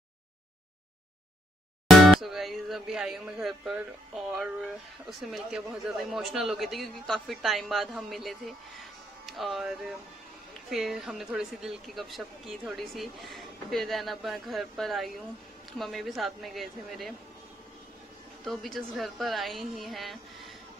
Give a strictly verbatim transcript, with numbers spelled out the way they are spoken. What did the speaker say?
So guys, अभी आई हूँ मैं घर पर और उससे मिलके बहुत ज़्यादा इमोशनल हो गई थी क्योंकि काफ़ी टाइम बाद हम मिले थे और फिर हमने थोड़ी सी दिल की गपशप की थोड़ी सी। फिर then अब मैं घर पर आई हूँ, मम्मी भी साथ में गए थे मेरे, तो अभी जस्ट घर पर आई ही हैं।